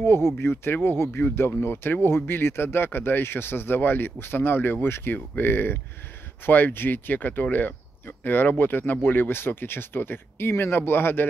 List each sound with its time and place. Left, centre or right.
0.0 s speech: left